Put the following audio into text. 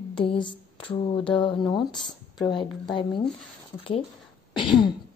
These through the notes provided by me. Okay.